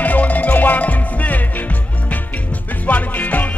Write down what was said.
You don't need no walking stick. This one is exclusive.